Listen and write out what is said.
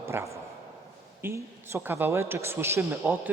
Prawo. I co kawałeczek słyszymy o tym,